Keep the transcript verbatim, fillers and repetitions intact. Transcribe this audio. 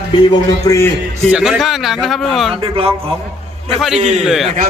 มีวงดนตรี เสียงค่อนข้างดังนะครับทุกคน ตามเรียกร้องของ ไม่ค่อยได้ยินเลยอะ นะครับ